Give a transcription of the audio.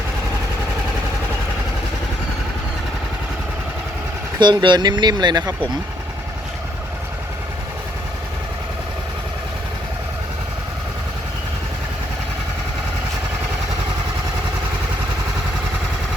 เครื่องเดินนิ่มๆเลยนะครับผม